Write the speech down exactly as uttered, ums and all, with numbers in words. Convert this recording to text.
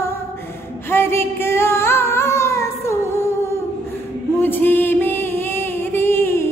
हर एक आंसू मुझे मेरी।